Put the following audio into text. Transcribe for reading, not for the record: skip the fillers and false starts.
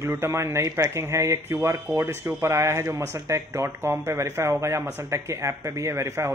Glutamine नई packing है, ये QR code इसके ऊपर आया है जो muscletech.com पे वेरीफाई होगा या मसलटेक के ऐप पे भी ये वेरीफाई हो।